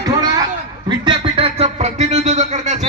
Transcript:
मराठवाडा विद्यापीठाचं प्रतिनिधित्व करण्यासाठी.